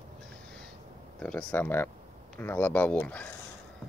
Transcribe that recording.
То же самое на лобовом.